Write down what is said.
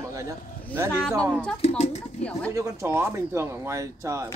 Mọi người nhé. Đấy, lý do bông chóc móng các kiểu ấy. Ví dụ như con chó bình thường ở ngoài trời.